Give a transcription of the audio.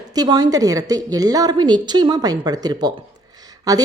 சக்தி வாய்ந்த நேரத்தை எல்லாருமே நிச்சயமாக பயன்படுத்தியிருப்போம். அதே.